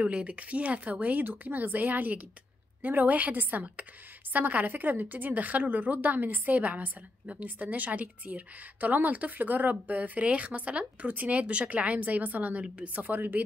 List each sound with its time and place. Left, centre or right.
0.0 s a woman's voice: right